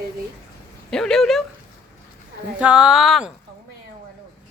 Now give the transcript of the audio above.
เร็วเร็วเร็ว ถุงทอง ของแมวอะลูก